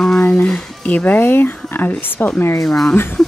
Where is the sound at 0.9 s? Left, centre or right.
Left.